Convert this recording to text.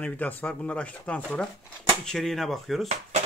Vidası var. Bunları açtıktan sonra içeriğine bakıyoruz.